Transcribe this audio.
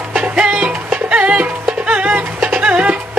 Hey, hey, hey, hey.